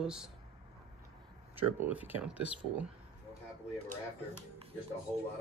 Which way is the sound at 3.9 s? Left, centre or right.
Right.